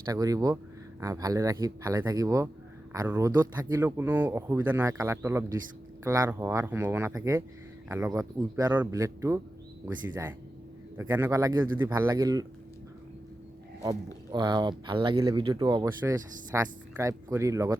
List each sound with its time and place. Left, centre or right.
0.0 s speech: centre
13.8 s speech: centre